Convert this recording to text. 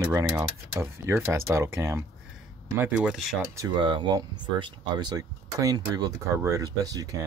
Running off of your FastIdle cam, it might be worth a shot to, well, first, obviously, clean, rebuild the carburetor as best as you can.